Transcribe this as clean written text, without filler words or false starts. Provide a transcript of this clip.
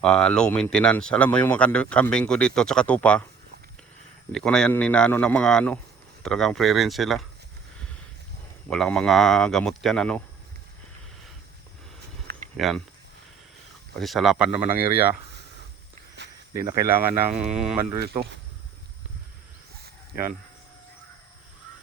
Low maintenance. Alam mo yung mga kambing ko dito tsaka tupa. Hindi ko na yan inaano ng mga ano. Talagang free range sila. Walang mga gamot yan ano. Yan. Kasi sa lapad naman ng area, hindi na kailangan ng ano dito. Yan.